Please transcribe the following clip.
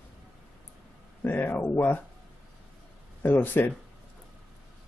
Now, as I said,